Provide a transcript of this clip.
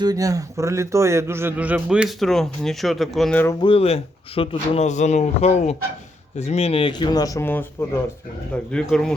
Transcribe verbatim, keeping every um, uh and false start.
Сьогодні пролітає дуже-дуже швидко, нічого такого не робили. Що тут у нас за ноу-хау? Зміни, які в нашому господарстві. Так, дві кормушки.